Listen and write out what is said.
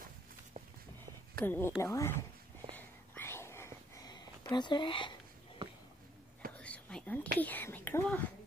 Gonna meet Noah, my brother, also my auntie, and my grandma.